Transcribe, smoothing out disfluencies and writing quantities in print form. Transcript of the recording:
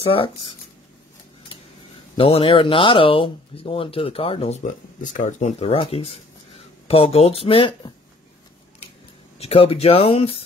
Sox. Nolan Arenado. He's going to the Cardinals, but this card's going to the Rockies. Paul Goldschmidt. Jacoby Jones.